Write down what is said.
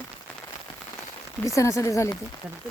दिसेना सध्या झाले ते.